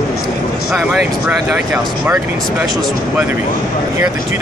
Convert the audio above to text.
Hi, my name is Brad Dykhouse, Marketing Specialist with Weatherby. I'm here at the